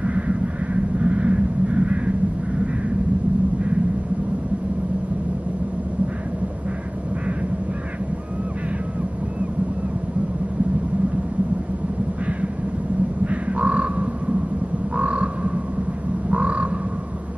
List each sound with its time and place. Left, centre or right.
0.0 s vehicle: right
13.3 s crow: right
15.0 s frog: right
16.3 s crow: right